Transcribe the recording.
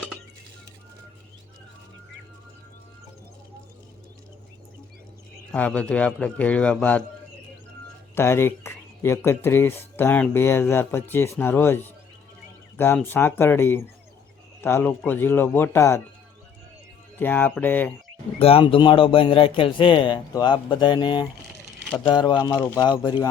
આ બધું આપણે ભેળવ્યા બાદ તારીખ 31/3/2025ના રોજ ગામ સાંકરડી, તાલુકો જિલ્લો બોટાદ, ત્યાં આપણે ગામ ધુમાડો બંધ રાખેલ છે. તો આપ બધાને પધારવા અમારું ભાવભર્યું.